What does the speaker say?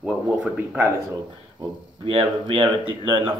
Watford beat Palace, or Vieira didn't learn nothing.